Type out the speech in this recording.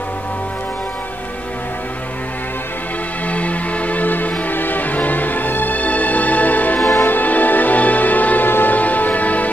(no speech)